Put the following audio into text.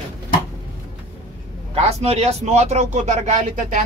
Kas norės nuotraukų, dar galite ten.